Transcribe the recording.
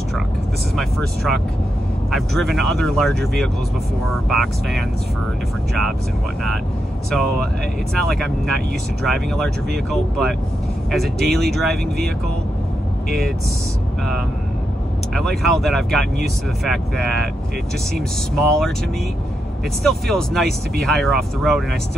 Truck. This is my first truck. I've driven other larger vehicles before, box vans for different jobs and whatnot. So it's not like I'm not used to driving a larger vehicle, but as a daily driving vehicle, it's I like how that I've gotten used to the fact that it just seems smaller to me. It still feels nice to be higher off the road, and I still